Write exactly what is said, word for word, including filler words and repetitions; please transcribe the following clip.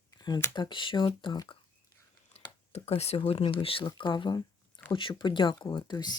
Так що так. Така сьогодні вийшла кава. Хочу подякувати усім.